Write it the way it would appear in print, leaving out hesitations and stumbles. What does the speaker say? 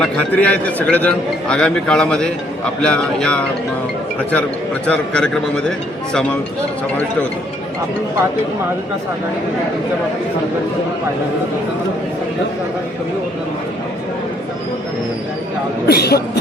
खात्री आहे ते सगळेजण आगामी काळामध्ये आपल्या या प्रचार कार्यक्रमामध्ये समाविष्ट होतील. आपण पाहतोय की महाविकास आघाडीमध्ये तुमच्या बाबतीत संघर्ष पाहायला मिळत होता, संघर्ष आता कमी होताना.